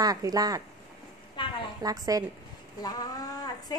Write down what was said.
ากที่ลาก ลากอะไร ลากเส้น ลากเส้น